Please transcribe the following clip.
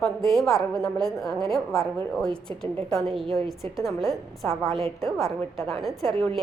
അപ്പം ഇതേ വറവ് നമ്മൾ അങ്ങനെ വറവ് ഒഴിച്ചിട്ടുണ്ട് കേട്ടോ. നെയ്യ് ഒഴിച്ചിട്ട് നമ്മൾ സവാള ഇട്ട് വറവിട്ടതാണ്. ചെറിയുള്ളി.